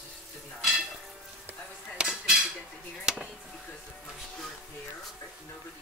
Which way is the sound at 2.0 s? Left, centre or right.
Centre.